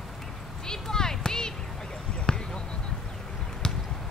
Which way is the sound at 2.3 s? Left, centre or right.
Left.